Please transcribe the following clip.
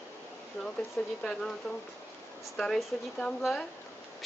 No, teď sedí tady na tom, starý sedí tamhle.